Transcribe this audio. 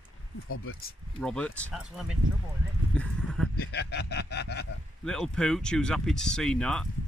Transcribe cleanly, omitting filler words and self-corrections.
Robert. Robert. That's when I'm in trouble, isn't it? Little Pooch, who's happy to see Nat.